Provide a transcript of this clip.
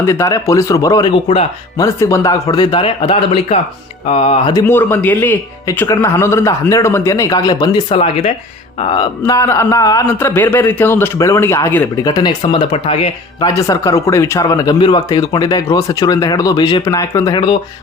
ಬಂದಿದ್ದಾರೆ. ಪೊಲೀಸರು ಬರೋವರೆಗೂ ಕೂಡ ಮನಸ್ಸಿಗೆ ಬಂದಾಗ ಹೊಡೆದಿದ್ದಾರೆ. ಅದಾದ ಬಳಿಕ 13 ಮಂದಿಯಲ್ಲಿ ಹೆಚ್ಚು ಕಡಿಮೆ 11ರಿಂದ 12 ಮಂದಿಯನ್ನು ಈಗಾಗಲೇ ಬಂಧಿಸಲಾಗಿದೆ. ಆ ನಂತರ ಬೇರೆ ಬೇರೆ ರೀತಿಯ ಒಂದಷ್ಟು ಬೆಳವಣಿಗೆ ಆಗಿದೆ ಬಿಡಿ. ಘಟನೆಗೆ ಸಂಬಂಧಪಟ್ಟ ಹಾಗೆ ರಾಜ್ಯ ಸರ್ಕಾರವು ಕೂಡ ಈ ವಿಚಾರವನ್ನು ಗಂಭೀರವಾಗಿ ತೆಗೆದುಕೊಂಡಿದೆ. ಗೃಹ ಸಚಿವರಿಂದ ಹಿಡಿದು ಬಿಜೆಪಿ ನಾಯಕರಿಂದ ಹಿಡಿದು.